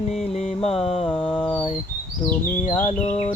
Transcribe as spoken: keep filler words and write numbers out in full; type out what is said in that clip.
নীলিমায়, তুমি আলোর।